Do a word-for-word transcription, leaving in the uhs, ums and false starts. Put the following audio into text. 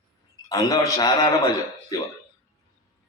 अंगावर शहारा आला माझ्या तेव्हा.